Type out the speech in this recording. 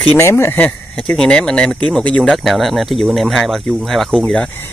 Khi ném, trước khi ném anh em kiếm một cái vuông đất nào đó, anh em thí dụ anh em 2-3 vuông, 2-3 khuôn gì đó.